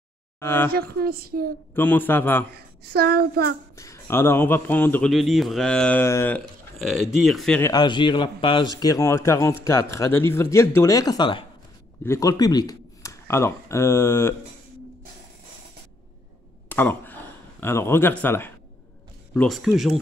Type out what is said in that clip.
Bonjour monsieur. Comment ça va? Ça va. Alors, on va prendre le livre Dire, faire et agir, la page 44. هذا livre ديال الدولة ياك صلاح؟ L'école publique. Alors, regarde Salah. Lorsque.